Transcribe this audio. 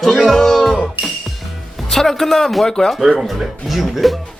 조민호. 촬영 끝나면 뭐 할 거야? 노래방 갈래? 이 시국에?